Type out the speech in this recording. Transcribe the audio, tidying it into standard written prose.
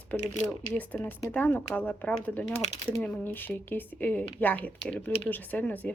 Люблю їсти на сніданок, але правда до нього потрібні мені ще якісь ягідки. Люблю дуже сильно з.